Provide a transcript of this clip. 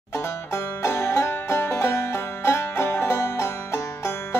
(no speech)